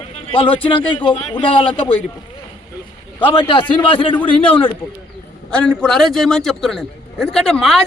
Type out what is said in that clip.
వాళ్ళు వచ్చినాక ఇంకో ఉండే వాళ్ళంతా పోయి ఇప్పుడు. కాబట్టి ఆ శ్రీనివాసరెడ్డి కూడా ఇన్నే ఉన్నాడు ఇప్పుడు. ఆయన ఇప్పుడు అరెస్ట్ చేయమని చెప్తున్నాను నేను. ఎందుకంటే మా